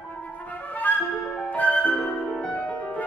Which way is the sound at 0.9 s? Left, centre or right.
Left.